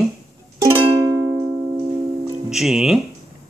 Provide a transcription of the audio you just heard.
G.